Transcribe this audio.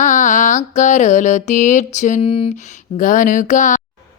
అక్కరలు తీర్చున్ గనుక.